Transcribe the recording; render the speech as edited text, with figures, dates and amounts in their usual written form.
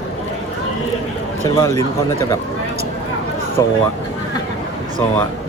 ฉันว่าลิ้นเขาน่าจะแบบ โซอะ โซอะ